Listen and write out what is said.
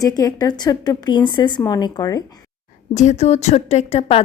নিজেকে একটা ছোট্ট প্রিন্সেস মনে করে। যেহেতু ও ছোট্ট একটা।